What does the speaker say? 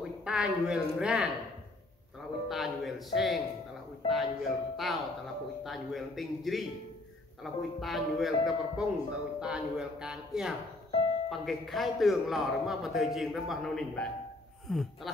Ŭch tanh vêl ndrang, tơlah ŭch tanh vêl seng, tơlah ŭch tanh vêl rtao, tơlah ŭch tanh vêl nting jri, tơlah ŭch tanh vêl grăp rpŭng, tơlah ŭch tanh vêl kang iăr. Păng geh khái tượng lor ma păng dơi jêng rơh ƀah nau ninh bĕ. Tơlah.